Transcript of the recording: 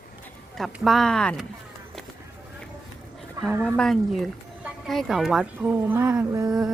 กลับบ้าน เพราะว่าบ้านอยู่ใกล้กับวัดโพมากเล